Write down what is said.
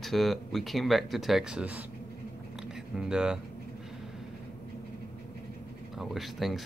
We came back to Texas, and I wish things